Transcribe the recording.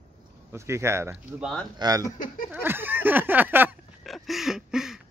उसकी खैर है। जुबान। हेलो।